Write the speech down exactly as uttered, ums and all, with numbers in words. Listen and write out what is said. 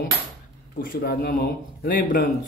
Costurado na mão. Lembrando,